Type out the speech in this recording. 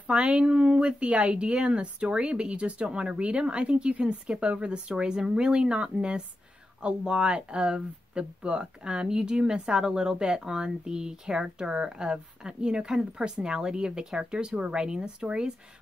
Fine with the idea and the story, but you just don't want to read them, I think you can skip over the stories and really not miss a lot of the book. You do miss out a little bit on the character of, you know, kind of the personality of the characters who are writing the stories.